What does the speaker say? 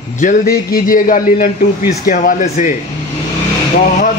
जल्दी कीजिएगा linen 2 piece के हवाले से, बहुत।